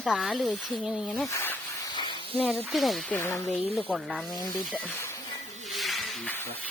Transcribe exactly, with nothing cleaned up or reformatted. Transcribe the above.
കാല് വെച്ച് ഇങ്ങനെ ഇങ്ങനെ നിരത്തി നിരത്തിടണം വെയിൽ കൊള്ളാൻ വേണ്ടിയിട്ട്.